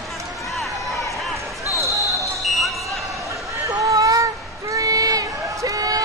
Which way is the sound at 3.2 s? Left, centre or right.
Right.